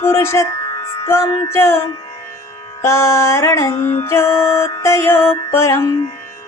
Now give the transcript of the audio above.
पुरुषस्त्वं च कारणं च तयोः परम्.